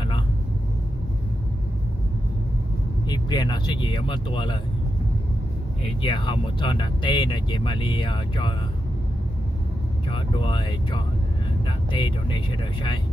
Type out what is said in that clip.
Nó ib pliag no xwb ces yuav muab tua lawm. Es cia ho mus txog nram teb no ces mam li tso dua, tso nram teb rau nej sawv daws saib.